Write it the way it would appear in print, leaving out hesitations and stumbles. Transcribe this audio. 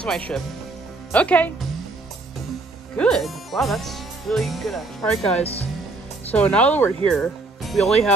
My ship. Okay. Good. Wow, that's really good actually. Alright guys. So now that we're here, we only have